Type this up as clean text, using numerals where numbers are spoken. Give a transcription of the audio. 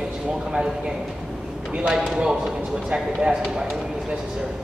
You won't come out of the game. Be like D Rose, looking to attack the basket by any means necessary.